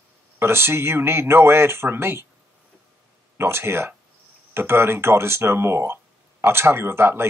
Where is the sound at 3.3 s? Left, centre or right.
Right.